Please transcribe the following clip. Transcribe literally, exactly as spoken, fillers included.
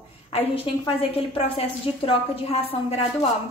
A gente tem que fazer aquele processo de troca de ração gradual.